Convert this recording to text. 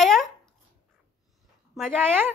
आया? मजा आया?